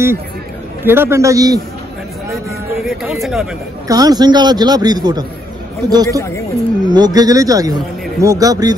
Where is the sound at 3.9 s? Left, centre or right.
Centre.